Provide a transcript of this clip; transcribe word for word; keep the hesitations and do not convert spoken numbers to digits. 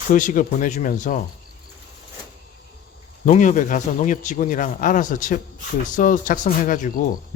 그 식을 보내주면서 농협에 가서 농협 직원이랑 알아서 채, 그 써 작성해가지고.